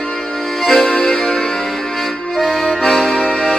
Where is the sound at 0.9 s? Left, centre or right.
Centre.